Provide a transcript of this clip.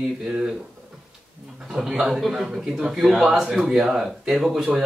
फिर कि तू क्यों पास क्यों गया, तेरे को कुछ हो।